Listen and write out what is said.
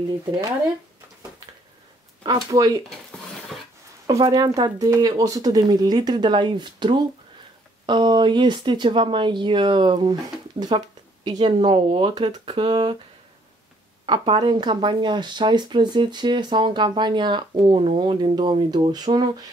Ml are. Apoi varianta de 100 de mililitri de la Eve True este ceva mai, de fapt e nouă, cred că apare în campania 16 sau în campania 1 din 2021.